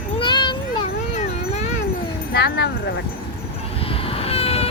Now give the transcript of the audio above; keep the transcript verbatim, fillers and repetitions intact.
நான் தான் விடுறவன்.